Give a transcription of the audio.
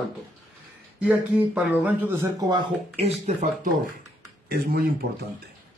Alto. Y aquí, para los ranchos de cerco bajo, este factor es muy importante.